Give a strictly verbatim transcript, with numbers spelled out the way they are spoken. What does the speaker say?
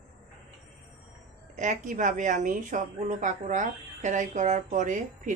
একইভাবে আমি সবগুলো পাকোড়া ফ্রাই করার পরে ফিরে।